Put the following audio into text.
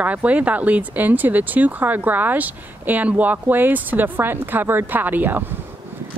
Driveway that leads into the two-car garage and walkways to the front covered patio.